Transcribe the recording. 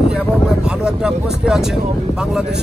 এবং ভালো একটা পোস্টে আছে বাংলাদেশ।